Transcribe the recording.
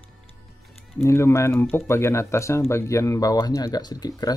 Ini lumayan empuk bagian atasnya, bagian bawahnya agak sedikit keras.